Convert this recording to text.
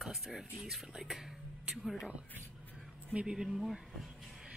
Cluster of these for like $200, maybe even more.